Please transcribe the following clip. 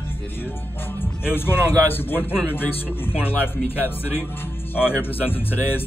Idiot. Hey, what's going on, guys? Your boy Norman Biggs reporting live from eCap City. Here presenting today's.